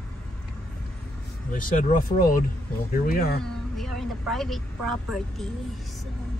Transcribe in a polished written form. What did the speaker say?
They said rough road. Well, here we are. We are in the private property, so.